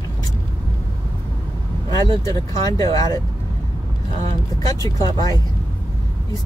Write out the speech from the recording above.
When I lived at a condo out at the country club, I used